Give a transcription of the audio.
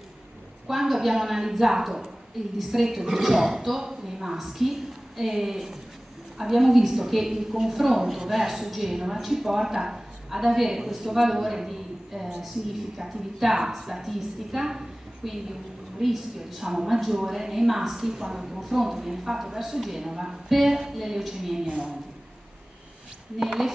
Quando abbiamo analizzato il distretto 18 nei maschi, abbiamo visto che il confronto verso Genova ci porta ad avere questo valore di significatività statistica, quindi un rischio, diciamo, maggiore nei maschi quando il confronto viene fatto verso Genova per le leucemie mieloidi. Nelle